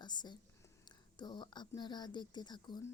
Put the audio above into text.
আছে। তো আপনারা দেখতে থাকুন।